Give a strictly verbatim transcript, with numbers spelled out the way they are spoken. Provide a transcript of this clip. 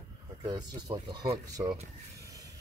Okay, it's just like a hook, so.